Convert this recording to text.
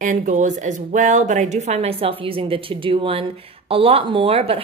and goals as well, but I do find myself using the to-do one a lot more. But